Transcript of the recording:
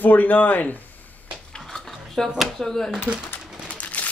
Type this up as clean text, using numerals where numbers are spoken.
49. So far, so good.